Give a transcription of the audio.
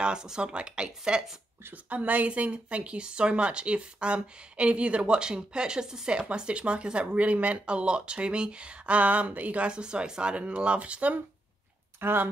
Hours. I sold like 8 sets, which was amazing. Thank you so much. If any of you that are watching purchased a set of my stitch markers, that really meant a lot to me, that you guys were so excited and loved them.